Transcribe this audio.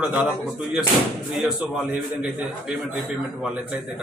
దాదాపు ఒక 2 years 3 years వాళ్ళు ఏ విధంగా అయితే పేమెంట్ రీపేమెంట్ వాళ్ళు ఎట్లయితే.